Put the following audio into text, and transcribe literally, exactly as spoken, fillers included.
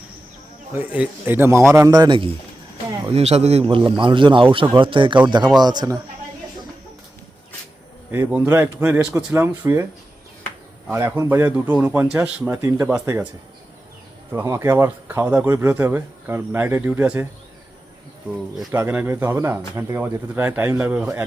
ওই এ- এটা মামার আন্ডারে নাকি? ওই জন্য সাথে বললাম মানুষজন অবশ্য ঘর থেকে কারোর দেখা পাওয়া যাচ্ছে না। এই বন্ধুরা, একটুখানি রেস্ট করছিলাম শুয়ে, আর এখন বাজে দুটো উনপঞ্চাশ, মানে তিনটে বাজতে গেছে। তো আমাকে আবার খাওয়া দাওয়া করে বেরোতে হবে, কারণ নাইটে ডিউটি আছে। তো একটু আগে না গেলে তো হবে না, এখান থেকে আবার যেতে তো টাইম লাগবে। এক।